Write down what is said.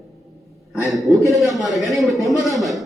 ఆయన కోకిలగా మారగానే ఇప్పుడు కొమ్మగా మారి.